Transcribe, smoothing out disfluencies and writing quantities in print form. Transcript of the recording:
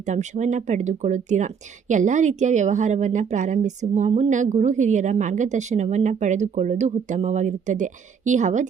ಫಲಿತಾಂಶವನ್ನು ಪಡೆದುಕೊಳ್ಳುತ್ತೀರಾ. ಎಲ್ಲ ರೀತಿಯ ವ್ಯವಹಾರವನ್ನು ಪ್ರಾರಂಭಿಸುವ ಮುನ್ನ ಗುರು ಹಿರಿಯರ ಮಾರ್ಗದರ್ಶನವನ್ನು ಪಡೆದುಕೊಳ್ಳುವುದು ಉತ್ತಮವಾಗಿರುತ್ತದೆ. ಈ ಅವಧಿ.